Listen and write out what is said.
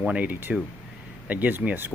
182. That gives me a score.